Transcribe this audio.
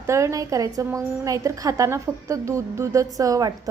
पातळ नाही करायचं मग, नाहीतर खाताना फक्त दूध दूधच वाटतं.